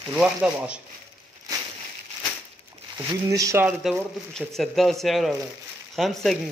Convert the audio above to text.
والواحدة ب10. وفي من الشعر ده برضك مش هتصدقوا سعره يا جماعة، 5 جنيه.